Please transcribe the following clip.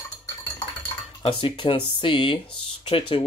As you can see, straight away.